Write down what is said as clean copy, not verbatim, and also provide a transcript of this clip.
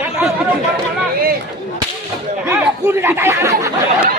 நீ கூடு.